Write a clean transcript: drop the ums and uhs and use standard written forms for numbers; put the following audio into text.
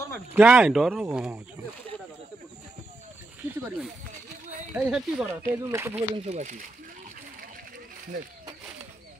କାଇଁ ଡର କଣ ଅଛି? କିଛି କରିବେନି। ସେଠି କର, ସେ ଯୋଉ ଲୋକ ଫୋକ ଯେମିତି ସବୁ ଆସିବେ।